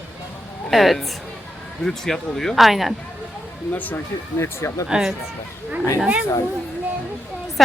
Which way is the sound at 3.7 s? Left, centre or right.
Left.